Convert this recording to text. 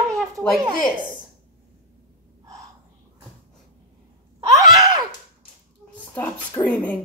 We have to Like this. Ah! Stop screaming.